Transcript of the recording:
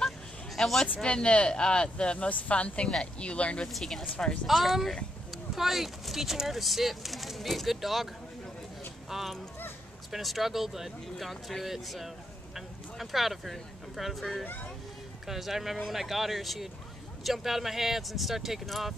And what's been the most fun thing that you learned with Teagan as far as the tricker? Probably teaching her to sit and be a good dog. It's been a struggle, but we've gone through it, so I'm proud of her. I'm proud of her because I remember when I got her, she would jump out of my hands and start taking off.